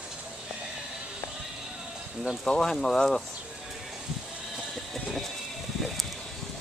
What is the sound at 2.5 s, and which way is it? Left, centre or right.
Speech, centre.